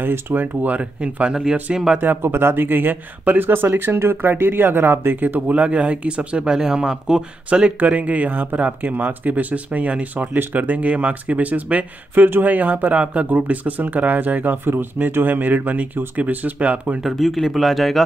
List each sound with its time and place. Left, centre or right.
0.0 s speech: right
1.3 s speech: centre
2.0 s speech: right; by 7.2 s centre
7.4 s speech: right
17.1 s speech: centre